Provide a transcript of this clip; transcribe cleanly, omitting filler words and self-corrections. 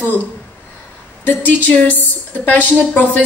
The teachers, the passionate professors.